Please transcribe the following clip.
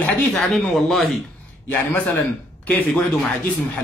الحديث عن انه والله يعني مثلا كيف يقعدوا مع جسم.